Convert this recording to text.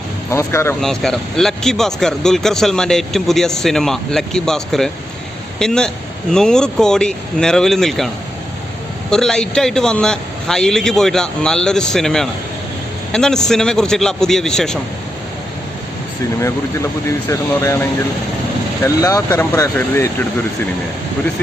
നമസ്കാരം. നമസ്കാരം. ലക്കി ഭാസ്കർ, ദുൽഖർ സൽമാന്റെ ഏറ്റവും പുതിയ സിനിമ ലക്കി ഭാസ്കർ ഇന്ന് 100 കോടി നിറവിൽ നിൽക്കുകയാണ്. ഒരു ലൈറ്റായിട്ട് വന്ന് ഹൈലേക്ക് പോയിട്ട് നല്ലൊരു സിനിമയാണ്. എന്താണ് സിനിമയെക്കുറിച്ചിട്ടുള്ള പുതിയ വിശേഷം? സിനിമയെക്കുറിച്ചുള്ള പുതിയ വിശേഷം എന്ന് പറയുകയാണെങ്കിൽ, എല്ലാ തരം പ്രേക്ഷകരും ഏറ്റെടുത്തൊരു സിനിമയാണ്. ഒരു.